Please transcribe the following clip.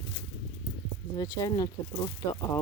Звичайно, це просто.